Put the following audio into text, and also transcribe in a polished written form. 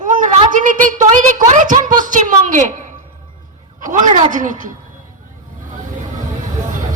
কোন রাজনীতি তৈরি করেছেন পশ্চিমবঙ্গে? কোন রাজনীতি?